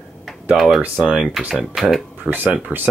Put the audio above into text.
Dollar sign percent percent percent.